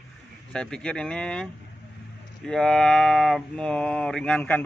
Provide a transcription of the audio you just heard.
Saya pikir ini ya meringankan.